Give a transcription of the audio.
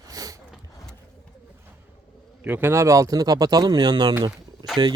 Gökhan abi altını kapatalım mı yanlarını? Şey.